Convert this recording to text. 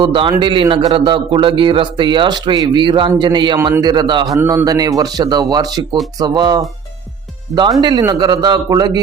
ದಾಂಡೇಲಿ ನಗರದ ಕುಳಗಿ ರಸ್ತೆಯ ಶ್ರೀ ವೀರಾಂಜನೇಯ ಮಂದಿರದ 11ನೇ ವರ್ಷದ ವಾರ್ಷಿಕೋತ್ಸವ. ದಾಂಡೇಲಿ ನಗರದ ಕುಳಗಿ